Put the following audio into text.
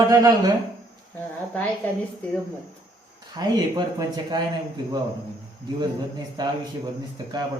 वाटायला लागलं. हा, आता ऐका, दिसते गंमत. काय आहे परपंच, काय नाही उपयोग बाबा. दिवसभर नुसतं, आयुष्यभर नुसतं का.